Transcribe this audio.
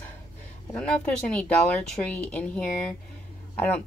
I don't know if there's any Dollar Tree in here. I don't